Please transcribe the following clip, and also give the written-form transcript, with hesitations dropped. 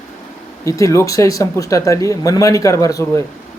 इथे लोकशाही संपुष्टात आली आहे, मनमानी कारभार सुरू आहे.